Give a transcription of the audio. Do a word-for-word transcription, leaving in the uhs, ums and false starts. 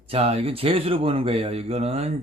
자, 이건 재수로 보는 거예요. 이거는.